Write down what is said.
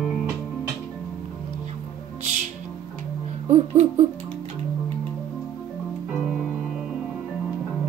Ooh, ooh, ooh.